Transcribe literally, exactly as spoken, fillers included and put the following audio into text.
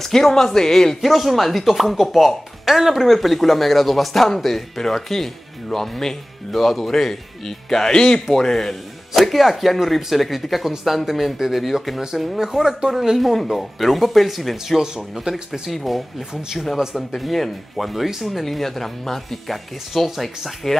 Quiero más de él, quiero su maldito Funko Pop. En la primera película me agradó bastante, pero aquí lo amé, lo adoré y caí por él. Sé que a Keanu Reeves se le critica constantemente debido a que no es el mejor actor en el mundo, pero un papel silencioso y no tan expresivo le funciona bastante bien. Cuando dice una línea dramática que sosa, exagerada,